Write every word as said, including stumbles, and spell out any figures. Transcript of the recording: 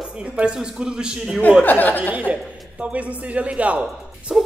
Assim, parece o escudo do Shiryu aqui na virilha. Talvez não seja legal. Só.